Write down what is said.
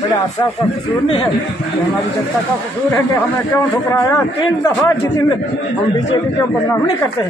बड़े साहब का कसूर नहीं है, ये हमारी जनता का कसूर है कि हमें क्यों ठुकराया। 3 दफ़ा जितेंद्र, हम बीजेपी को बदनाम नहीं करते।